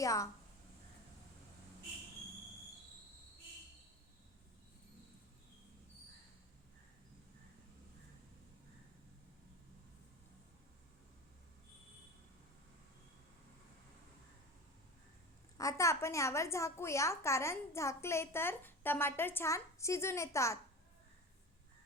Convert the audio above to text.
आता आपण यावर झाकूया, कारण झाकले तर टमाटर छान शिजून येतात.